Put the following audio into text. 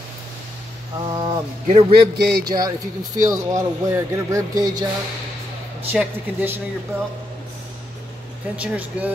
Get a rib gauge out. If you can feel a lot of wear, get a rib gauge out and check the condition of your belt. Tensioner's good.